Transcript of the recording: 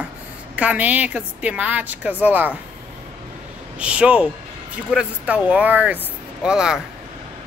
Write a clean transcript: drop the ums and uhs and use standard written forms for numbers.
Canecas temáticas, ó lá. Show! Figuras do Star Wars, ó lá.